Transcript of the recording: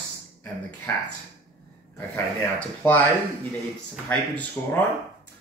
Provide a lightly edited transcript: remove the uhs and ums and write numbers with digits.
and the cat. Okay, now to play, you need some paper to score on.